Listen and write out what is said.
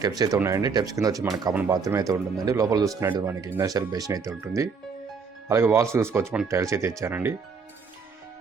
Steps అయితే ఉన్నాయండి. Steps కింద వచ్చి మనకి కామన్ బాత్రూమ్ అయితే ఉంటుందండి. లోపల చూసుకున్నట్టు మనకి ఇండస్ట్రియల్ బేసిన్ అయితే ఉంటుంది. అలాగే వాల్స్ చూసుకోవచ్చు, మనకి టైల్స్ అయితే ఇచ్చారండి.